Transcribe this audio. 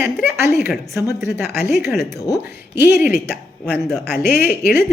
ಅಂದರೆ ಅಲೆಗಳು, ಸಮುದ್ರದ ಅಲೆಗಳದ್ದು ಏರಿಳಿತ. ಒಂದು ಅಲೆ ಇಳಿದ.